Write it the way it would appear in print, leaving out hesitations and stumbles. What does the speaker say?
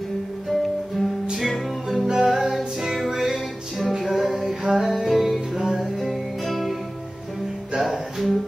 ถึงวันนั้นชีวิตฉันเคยให้ใคร แต่